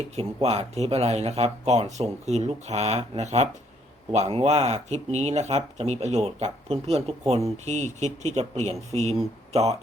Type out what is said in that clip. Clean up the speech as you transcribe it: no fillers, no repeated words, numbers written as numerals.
เข็มกวาดเทปอะไรนะครับ ก่อนส่งคืนลูกค้านะครับ หวังว่าคลิปนี้นะครับจะมีประโยชน์กับเพื่อนๆทุกคนที่คิดที่จะเปลี่ยนฟิล์มจอ